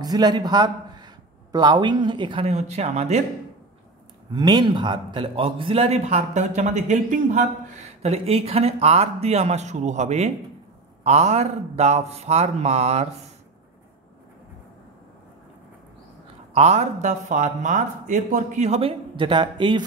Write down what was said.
Auxiliary verb, ploughing এখানে হচ্ছে আমাদের মেন ভার্ব, তাহলে অক্সিলারি ভার্বটা হচ্ছে আমাদের হেল্পিং ভার্ব। তাহলে এইখানে আর দিয়ে আমার শুরু হবে, are the farmers, are the farmers, এরপর কি হবে, যেটা এই